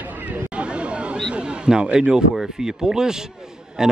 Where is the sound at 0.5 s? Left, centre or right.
Right.